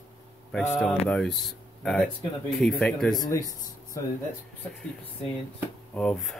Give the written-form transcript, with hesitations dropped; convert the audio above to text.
Based on those key factors. At least, so that's 60% of.